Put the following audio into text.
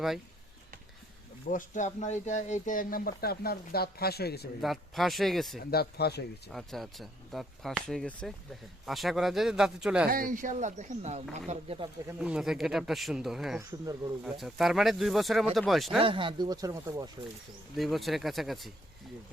ভাই? বয়সটা আপনার এইটা এক নাম্বারটা আপনার দাঁত ফাঁস হয়ে গেছে ভাই। দাঁত ফাঁস হয়ে গেছে। দাঁত ফাঁস হয়ে গেছে। আচ্ছা আচ্ছা, দাঁত ফাঁস হয়ে গেছে। দেখেন। আশা করা যায় যে দাঁতে চলে আসবে। হ্যাঁ ইনশাআল্লাহ। দেখেন না মাথার গেটআপ দেখেন, মাথার গেটআপটা সুন্দর। হ্যাঁ, খুব সুন্দর গরু। আচ্ছা, তার মানে 2 বছরের মতো বয়স না? হ্যাঁ হ্যাঁ, 2 বছরের মতো বয়স হয়ে গেছে। 2 বছরের কাছাকাছি।